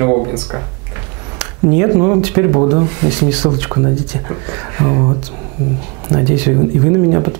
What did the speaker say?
Обнинска? Нет, ну теперь буду, если мне ссылочку найдете. Вот. Надеюсь, и вы на меня.